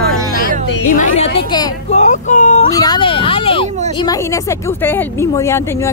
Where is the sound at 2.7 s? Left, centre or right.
Centre.